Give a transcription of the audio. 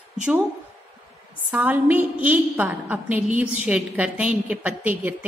जो साल में एक बार अपने लीव्स शेड करते हैं, इनके पत्ते गिरते।